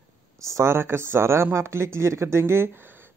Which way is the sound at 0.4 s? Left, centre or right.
Right.